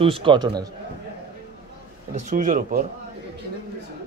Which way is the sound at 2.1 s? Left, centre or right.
Right.